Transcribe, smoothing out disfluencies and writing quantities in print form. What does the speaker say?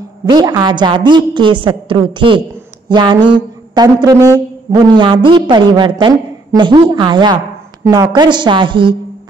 वे आज़ादी के शत्रु थे। यानी तंत्र में बुनियादी परिवर्तन नहीं आया। नौकरशाही।